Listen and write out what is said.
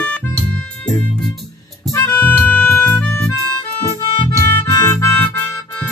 (no speech)